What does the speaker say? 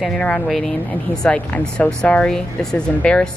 Standing around waiting, and he's like, I'm so sorry, this is embarrassing.